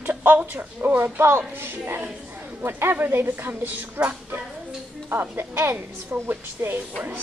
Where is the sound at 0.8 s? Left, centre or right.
Right.